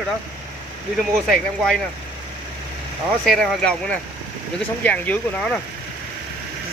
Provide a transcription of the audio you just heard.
Rồi đó. Dynamo sẹt đang quay nè. Đó, xe đang hoạt động nè. Những cái sóng vàng dưới của nó nè.